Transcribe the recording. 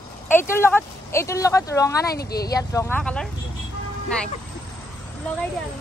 এইটোৰ লগত ৰঙা নাই নেকি? ইয়াত ৰঙা কালাৰ নাই। লগাই দিয়া।